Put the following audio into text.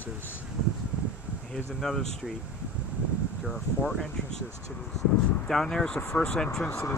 Here's another street. There are four entrances to this. Down there is the first entrance to the